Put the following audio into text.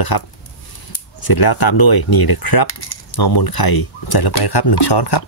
นะครับ เสร็จแล้วตามด้วยนี่เลยครับฮอร์โมนไข่ใส่ลงไปครับ1ช้อนครับ